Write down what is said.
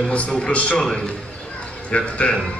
Mocno uproszczonej, jak ten.